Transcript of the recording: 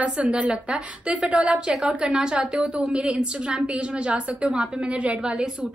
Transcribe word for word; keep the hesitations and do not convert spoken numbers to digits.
सुंदर लगता है। तो if at all आप चेकआउट करना चाहते हो तो मेरे इंस्टाग्राम पेज में जा सकते हो, वहां पे मैंने रेड वाले सूट।